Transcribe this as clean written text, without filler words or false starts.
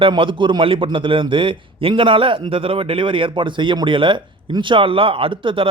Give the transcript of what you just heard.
மதுக்கூர் மல்லிப்பட்டினத்துலேருந்து எங்களால் இந்த தடவை டெலிவரி ஏற்பாடு செய்ய முடியலை. இன்ஷா அல்லாஹ் அடுத்த தடவை.